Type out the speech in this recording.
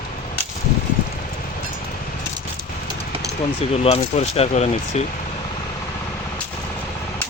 কঞ্চিগুলো আমি পরিষ্কার করে নিচ্ছি।